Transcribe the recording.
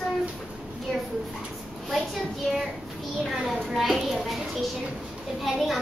Some deer food facts. White-tailed deer feed on a variety of vegetation depending on